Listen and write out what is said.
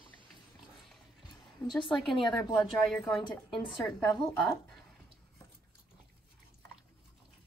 And just like any other blood draw, you're going to insert bevel up.